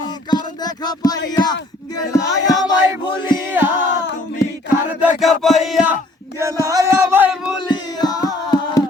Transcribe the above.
কার দেখা পাইয়া গেলাই আমায় ভুলিয়া, তুমি কার দেখা পাইয়া গেলাই আমায় ভুলিয়া।